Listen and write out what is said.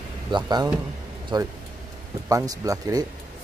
Belakang, sorry, depan sebelah kiri.